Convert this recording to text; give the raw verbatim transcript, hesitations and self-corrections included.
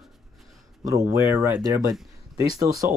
Little wear right there, but they still sold.